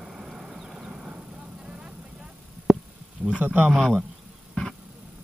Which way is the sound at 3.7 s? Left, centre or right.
Centre.